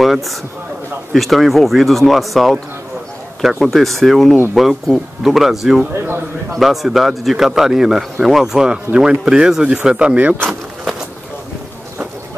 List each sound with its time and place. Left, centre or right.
0.0 s a man's voice: centre
5.9 s a man's voice: right
6.5 s speech: centre